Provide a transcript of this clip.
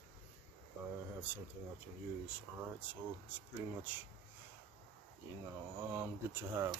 I have something I can use. Alright, so it's pretty much, you know, good to have.